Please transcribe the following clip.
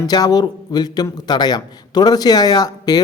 തഞ്ചാവൂർ വിൽറ്റും തടയാം. തുടർച്ചയായ.